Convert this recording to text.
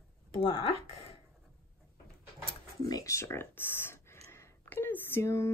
Black. Make sure it's, I'm gonna zoom.